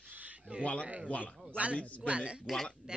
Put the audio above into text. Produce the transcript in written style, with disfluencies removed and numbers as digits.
Gwalla, Gwalla. Gwalla, Gwalla. Gwalla.